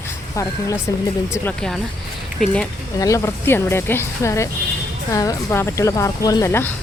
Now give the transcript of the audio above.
പാർക്കിങ്ങുള്ള cement ബെഞ്ചുകളൊക്കെയാണ്. പിന്നെ നല്ല വൃത്തിയാണ് ഇവിടെയൊക്കെ. വേറെ മറ്റുള്ള പാർക്ക് പോലൊന്നുമല്ല.